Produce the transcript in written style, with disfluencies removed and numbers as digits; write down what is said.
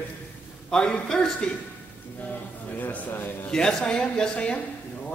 Are you thirsty? No. Yes, I am. Yes, I am. Yes, I am. No,